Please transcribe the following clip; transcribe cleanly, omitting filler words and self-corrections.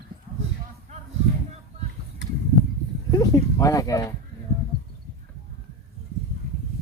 হয় না কে?